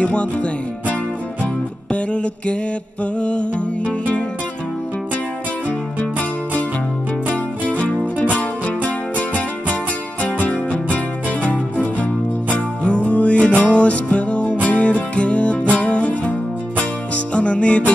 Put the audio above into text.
One thing, you better look out for, yeah. Ooh, you know it's better when we're together. It's underneath the